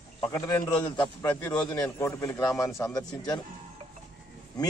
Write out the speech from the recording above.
1-2 రోజులు తప్ప ప్రతిరోజు నేను కోటిపల్లి గ్రామాన్ని సందర్శించాను. మీ